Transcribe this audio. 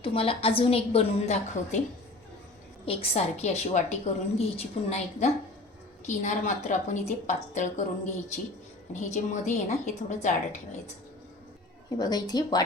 तुम्हाला अजून एक बनवून दाखवते. एक सारखी अशी वाटी करून घ्यायची पुन्हा एकदा. किनार मात्र आपण इथे पातळ करून घ्यायची आणि हे जे मध्ये आहे ना, हे थोडं जाड ठेवायचं. हे बघा, इथे.